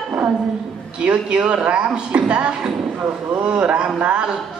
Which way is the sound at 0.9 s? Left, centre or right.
Right.